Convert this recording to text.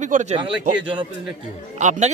করেছেন। বাংলায় কে জনপ্রতিনিধি কি? আপনাকে।